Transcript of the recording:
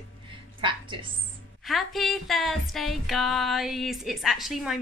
Practice. Happy Thursday, guys. It's actually my